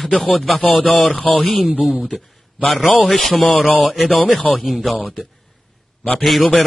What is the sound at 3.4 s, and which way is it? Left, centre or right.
Speech, left.